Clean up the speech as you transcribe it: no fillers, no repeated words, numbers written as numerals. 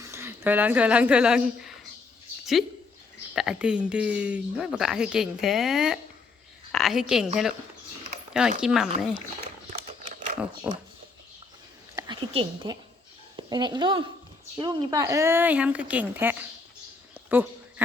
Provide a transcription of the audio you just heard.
ถอยหลัง ถอยหลัง ถอยหลัง ชิ ตาติงติง โอ้ย บักหล่าคือเก่งแท้ หล่าคือเก่งแท้ลูก เจ้าหน่อยกินหม่ำนี่ โอ้ โอ้ ตาคือเก่งแท้ เป็นไงอีลุง อีลุงอีป้าเอ้ย หำคือเก่งแท้ ปุ๊